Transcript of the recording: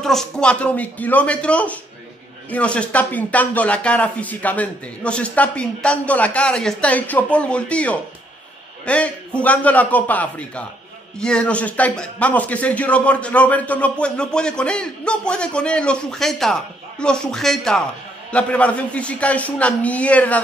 Otros 4.000 kilómetros y nos está pintando la cara físicamente. Nos está pintando la cara y está hecho polvo el tío. ¿Eh? Jugando la Copa África. Y nos está... Vamos, que Sergi Roberto no puede con él. No puede con él, lo sujeta. Lo sujeta. La preparación física es una mierda.